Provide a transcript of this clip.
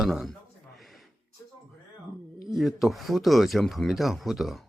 이것도 후드 점퍼입니다. 후드.